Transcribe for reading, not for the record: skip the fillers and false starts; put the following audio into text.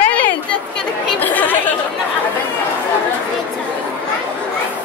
Just gonna keep dying.